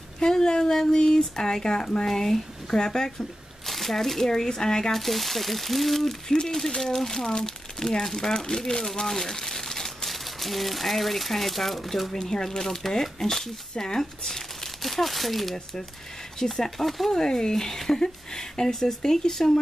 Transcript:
Hello, lovelies. I got my grab bag from Gabby Aries, and I got this like a few days ago. Well, yeah, about maybe a little longer. And I already kind of dove in here a little bit, and she sent, look how pretty this is. She sent, oh boy, and it says, thank you so much.